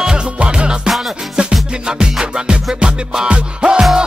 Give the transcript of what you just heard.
You understand? Say put in the ear and everybody ball. Oh.